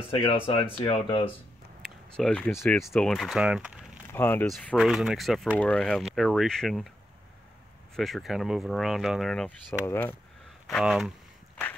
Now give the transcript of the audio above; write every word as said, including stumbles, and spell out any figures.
Let's take it outside and see how it does. So as you can see, it's still winter time. The pond is frozen except for where I have aeration. Fish are kind of moving around down there. I don't know if you saw that. Um,